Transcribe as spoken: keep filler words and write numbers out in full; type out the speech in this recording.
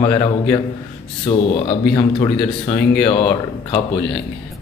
वगैरह हो गया। सो, अभी हम थोड़ी देर सोएंगे और खप हो जाएंगे।